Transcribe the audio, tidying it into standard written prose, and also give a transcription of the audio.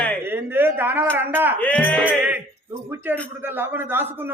ఏంది దానవరండా, నువ్వు కూర్చేటప్పుడు లవ్వను దాచుకున్నావు.